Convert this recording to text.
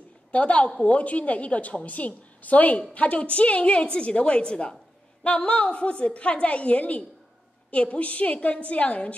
得到国君的一个宠幸，所以他就僭越自己的位置了。那孟夫子看在眼里，也不屑跟这样的人。